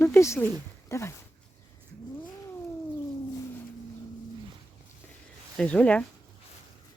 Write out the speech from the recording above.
Ну, пішли, давай. Рижуля.